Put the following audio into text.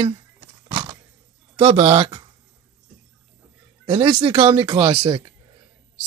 The back. And it's the Comedy Classic.